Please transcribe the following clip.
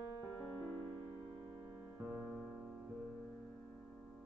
(no speech)